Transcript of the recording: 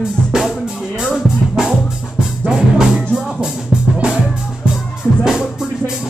Up in the air being held, don't fucking drop them, okay? Because that looks pretty painful.